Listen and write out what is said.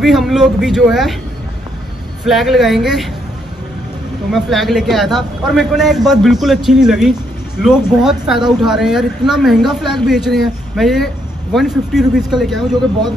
अभी हम लोग भी जो है फ्लैग लगाएंगे, तो मैं फ्लैग लेके आया था। और मेरे को ना एक बात बिल्कुल अच्छी नहीं लगी, लोग बहुत फ़ायदा उठा रहे हैं यार, इतना महंगा फ्लैग बेच रहे हैं। मैं ये 150 रुपीज़ का लेके आया हूँ, जो कि बहुत।